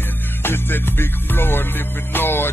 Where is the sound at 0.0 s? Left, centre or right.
Left.